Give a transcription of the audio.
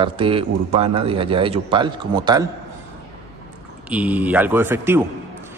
Parte urbana de allá de Yopal como tal, y algo efectivo.